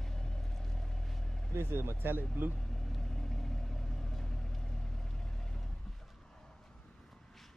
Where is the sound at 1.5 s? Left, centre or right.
Right.